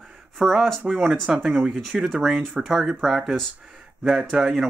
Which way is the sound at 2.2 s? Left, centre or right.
Centre.